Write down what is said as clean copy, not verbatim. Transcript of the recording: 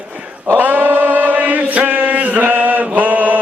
Ojczyznę.